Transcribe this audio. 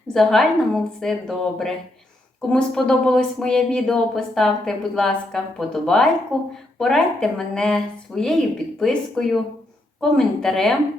В загальному все добре. Кому сподобалось моє відео, поставте, будь ласка, вподобайку, порадьте мене своєю підпискою, коментарем.